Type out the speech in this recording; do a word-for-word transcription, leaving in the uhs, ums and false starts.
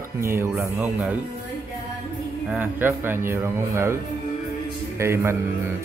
Nhiều là ngôn ngữ, à, rất là nhiều là ngôn ngữ. Thì mình.